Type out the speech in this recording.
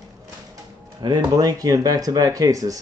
I didn't blank you in back-to-back cases.